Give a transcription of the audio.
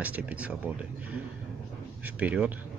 Степень свободы вперед.